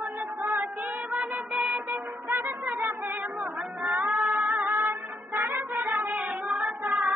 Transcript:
उनको जीवन दे दे, तरस रहे मोहताज, तरस रहे मोहताज।